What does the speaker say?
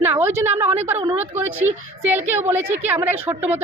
না। ওই জন্য আমরা অনেকবার অনুরোধ করেছি, সেলকেও বলেছি কি আমরা ছোট্ট মতো।